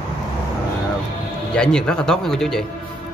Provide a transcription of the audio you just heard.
Giải nhiệt rất là tốt nha cô chú chị.